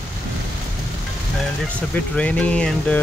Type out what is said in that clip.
And it's a bit rainy and